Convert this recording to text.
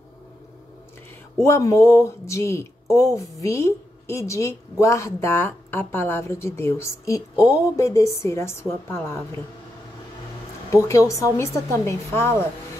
O amor de ouvir e de guardar a palavra de Deus e obedecer a sua palavra. Porque o salmista também fala